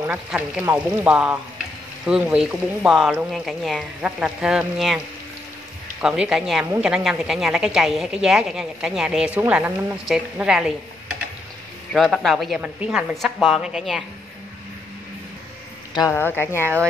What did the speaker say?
Nó thành cái màu bún bò, hương vị của bún bò luôn nha cả nhà, rất là thơm nha. Còn nếu cả nhà muốn cho nó nhanh thì cả nhà lấy cái chày hay cái giá cho cả nhà đè xuống là nó sẽ nó ra liền. Rồi bắt đầu bây giờ mình tiến hành mình sắc bò nha cả nhà. Trời ơi cả nhà ơi.